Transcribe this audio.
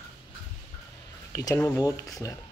Kitchen में बहुत।